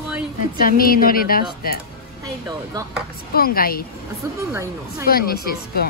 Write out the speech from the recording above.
めっちゃ身乗り出して。はい、どうぞ。スプーンがいい。あ、スプーンがいいの。スプーンにし、スプーン。